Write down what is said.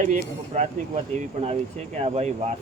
એક પ્રાથમિક વાત એવી પણ આવી છે કે આ ભાઈ.